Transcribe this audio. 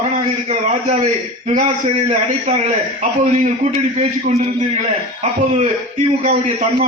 மகனாக இருக்கிற ராஜாவை திகார் சிறையில் அடைத்தார்களே, அப்போது நீங்கள் கூட்டணி பேசிக் கொண்டிருந்தீர்களே, அப்போது திமுகவுடைய தன்மா.